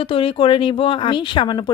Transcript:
তৈরি করে নিব। আমি সামান্য।